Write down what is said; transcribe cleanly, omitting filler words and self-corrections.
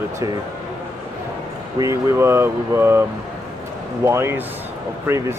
Two. We were wise of previous.